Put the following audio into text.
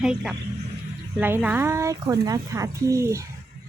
ให้กับ หลายๆคนนะคะที่